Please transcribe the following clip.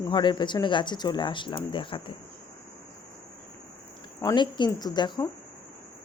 ঘরের পেছনে গাছে চলে আসলাম দেখাতে। অনেক কিন্তু দেখো।